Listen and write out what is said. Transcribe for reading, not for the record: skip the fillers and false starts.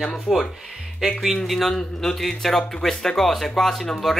Andiamo fuori e quindi non utilizzerò più queste cose, quasi non vorrei.